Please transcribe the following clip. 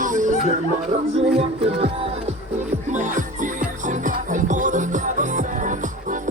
З днем народження тебе, моя дівчинка, хай буде в тебе все.